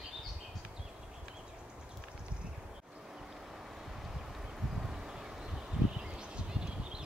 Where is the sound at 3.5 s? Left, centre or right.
Centre.